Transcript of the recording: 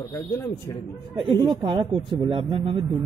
দরকারের জন্য আমি ছেড়ে দিয়েছি। এগুলো কারা করছে বলে আপনার নামে?